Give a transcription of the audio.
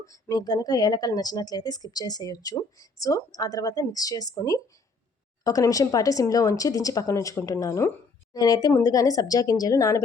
మీకు కనుక ఏలకలు నచ్చినట్లయితే స్కిప్ చేసేయచ్చు. సో ఆ తర్వాత మిక్స్ చేసుకొని ఒక నిమిషం పాటు సిమ్లో ఉంచి దించి పక్కన ఉంచుకుంటున్నాను. నేనైతే ముందుగానే సబ్జా గింజలు.